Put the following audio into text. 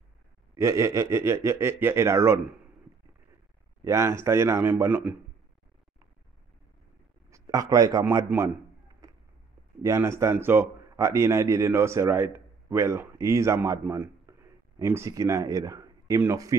Yuh head a run. Yuh understand? Yuh nah memba nothing. Act like a madman. Yuh understand? So, at di end a di day, dem just seh, right, well, he is a madman. Him sick inna him head. Him nuh fit.